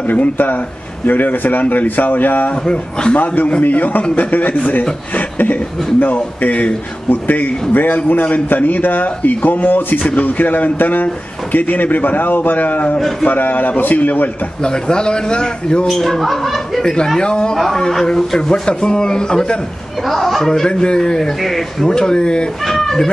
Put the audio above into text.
Pregunta, yo creo que se la han realizado ya más de un millón de veces. No, ¿usted ve alguna ventanita y cómo, si se produjera la ventana, qué tiene preparado para la posible vuelta? La verdad, yo he planeado el vuelta al fútbol amateur, pero depende mucho de